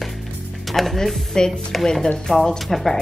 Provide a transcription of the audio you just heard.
As this sits with the salt, pepper,